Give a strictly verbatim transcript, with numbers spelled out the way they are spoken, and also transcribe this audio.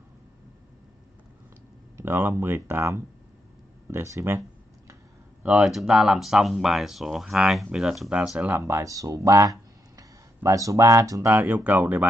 Đó là mười tám decimet. Rồi chúng ta làm xong bài số hai, bây giờ chúng ta sẽ làm bài số ba. Bài số ba chúng ta yêu cầu đề bài.